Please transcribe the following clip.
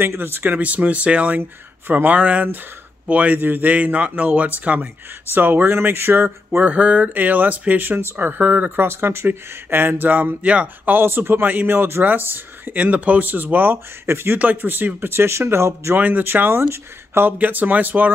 Think that it's going to be smooth sailing from our end. Boy, do they not know what's coming. So we're going to make sure we're heard. ALS patients are heard across country. And yeah, I'll also put my email address in the post as well. If you'd like to receive a petition to help join the challenge, help get some ice water.